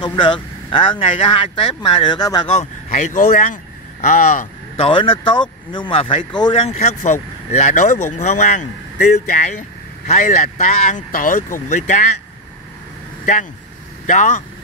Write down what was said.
Cũng được. Ngày có hai tép mà được á bà con. Hãy cố gắng. Tỏi nó tốt nhưng mà phải cố gắng khắc phục là đói bụng không ăn, tiêu chảy, hay là ta ăn tỏi cùng với cá, trăn, chó.